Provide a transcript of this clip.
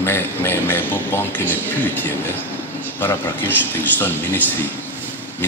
Me bo bankën e pyetjeve paraprakisht që të ekziston ministri.